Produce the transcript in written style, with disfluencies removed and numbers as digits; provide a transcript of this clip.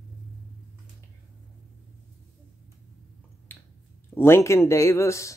Lincoln Davis.